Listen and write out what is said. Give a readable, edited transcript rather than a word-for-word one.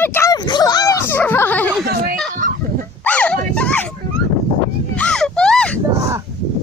Close your eyes.